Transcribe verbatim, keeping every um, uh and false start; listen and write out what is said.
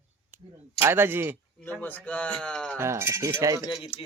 आहे दाजी. नमस्कार. हा, हे काय? मी घेतली.